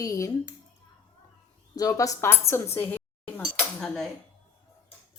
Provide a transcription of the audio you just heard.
3, जवळपास 5 चमचे हे झालं आहे.